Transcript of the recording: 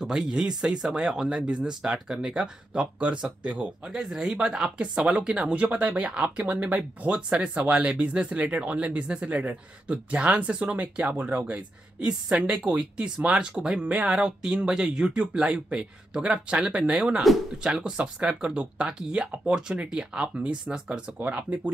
तो भाई यही सही समय है online business start करने का, तो आप कर सकते हो। और गाइस रही बात आपके सवालों की ना, मुझे पता है भाई आपके मन में भाई बहुत सारे सवाल है business related, online business related, तो ध्यान से सुनो मैं क्या बोल रहा हूँ गाइस। इस संडे को 31 मार्च को भाई मैं आ रहा हूँ 3 बजे यूट्यूब लाइव पे। तो अगर आप चैनल पे नए हो ना तो चैनल को सब्सक्राइब कर दो ताकि ये अपॉर्चुनिटी आप मिस ना कर सको और अपनी पूरी।